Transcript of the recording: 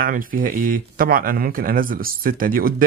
اعمل فيها إيه؟ طبعا أنا ممكن انزل الستة دي قدام.